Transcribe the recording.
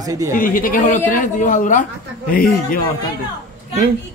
6 días. Y dijiste que solo 3 ibas a durar. Sí, lleva bastante. ¿Sí?